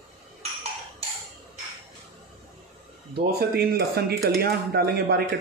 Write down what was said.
2 से 3 लहसुन की कलियां डालेंगे बारीक।